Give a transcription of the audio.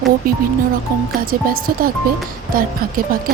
ও বিভিন্ন রকম কাজে ব্যস্ত থাকবে, তার ফাঁকে ফাঁকে।